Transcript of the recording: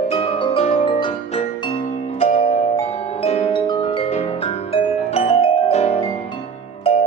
(no speech)